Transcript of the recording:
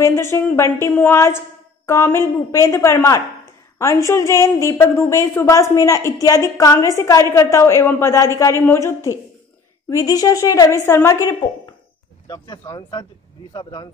सुरेंद्र सिंह, बंटी मुआज, कामिल भूपेंद्र परमार, अंशुल जैन, दीपक दुबे, सुभाष मीना इत्यादि कांग्रेसी कार्यकर्ताओं एवं पदाधिकारी मौजूद थे। विदिशा से रवि शर्मा की रिपोर्ट। जब से सांसद विदिशा विधान।